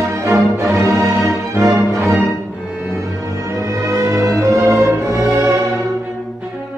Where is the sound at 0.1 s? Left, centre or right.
Right.